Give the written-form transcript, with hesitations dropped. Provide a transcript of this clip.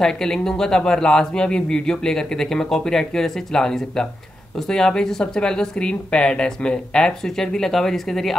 Site का link दूंगा, तब लाजमी आप ये वीडियो प्ले करके देखें, मैं कॉपीराइट की वजह से चला नहीं सकता। दोस्तों यहाँ पे जो सबसे पहले तो स्क्रीन पैड है, इसमें ऐप स्विचर भी लगा हुआ है जिसके जरिए।